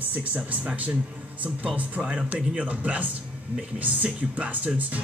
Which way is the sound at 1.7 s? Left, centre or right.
Right.